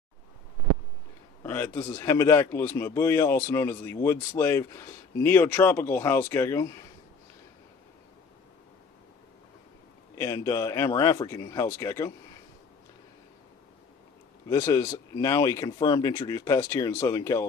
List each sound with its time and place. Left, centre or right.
1.4 s speech: centre
10.1 s speech: centre
14.5 s speech: centre